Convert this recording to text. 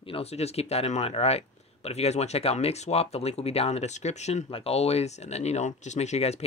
You know, so just keep that in mind, all right? But if you guys want to check out Mixswap, the link will be down in the description, like always. And then, you know, just make sure you guys pay